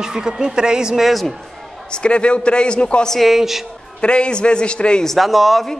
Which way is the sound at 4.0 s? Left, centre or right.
Left.